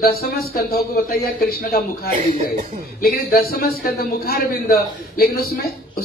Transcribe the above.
दसम स्कंध को बताइए कृष्ण का मुखारबिंद है, लेकिन दसम स्कंध मुखारबिंद, लेकिन उसमें।